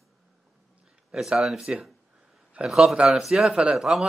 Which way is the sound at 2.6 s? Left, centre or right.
Right.